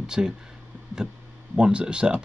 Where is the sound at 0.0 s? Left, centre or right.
Centre.